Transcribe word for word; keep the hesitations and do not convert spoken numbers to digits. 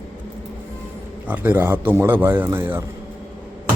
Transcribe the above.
આટલી રાહત તો મળે ભાઈ આને યાર.